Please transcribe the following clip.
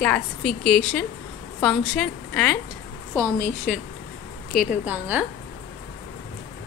Classification, function and formation கேட்டிருக்காங்க.